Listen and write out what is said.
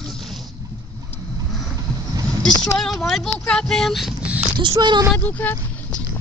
Destroyed all my bullcrap, fam. Destroyed all my bullcrap.